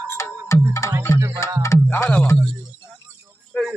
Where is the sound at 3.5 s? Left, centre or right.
Centre.